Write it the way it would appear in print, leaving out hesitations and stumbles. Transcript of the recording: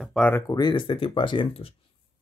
Para recubrir este tipo de asientos.